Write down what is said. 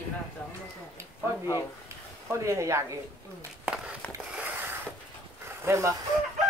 พอดี พอดีให้อยากอีก แม่นบ่